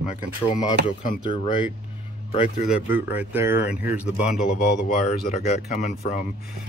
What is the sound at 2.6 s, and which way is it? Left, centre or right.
Speech, centre.